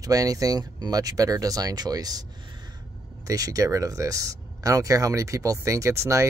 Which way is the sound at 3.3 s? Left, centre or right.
Right.